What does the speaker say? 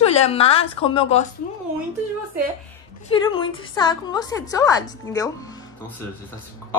Júlia, mas como eu gosto muito de você, prefiro muito estar com você do seu lado, entendeu? Então, ou seja, você está se